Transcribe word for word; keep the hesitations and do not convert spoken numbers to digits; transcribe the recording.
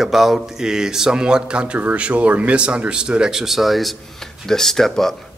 About a somewhat controversial or misunderstood exercise, the step up.